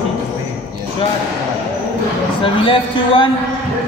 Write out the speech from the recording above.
Shot. Serving left, 2-1.